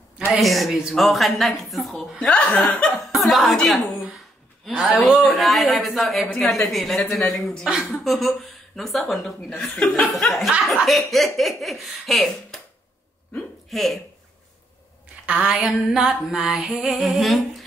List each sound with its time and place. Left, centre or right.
0.3 s a woman's voice: centre
2.1 s speech: centre
2.9 s a woman's voice: centre
13.7 s speech: centre
15.2 s a sound: centre